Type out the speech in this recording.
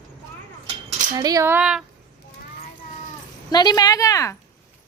ನಡಿಯೋ, ನಡಿ ಮ್ಯಾಗ.